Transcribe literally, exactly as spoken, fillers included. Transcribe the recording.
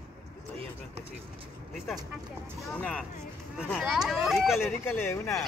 Ahí enfrente, sí. ¿Lista? Una. Bríncale, bríncale, una.